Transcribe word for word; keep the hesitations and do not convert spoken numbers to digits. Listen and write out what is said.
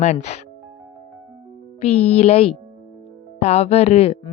பீழை, தவறு.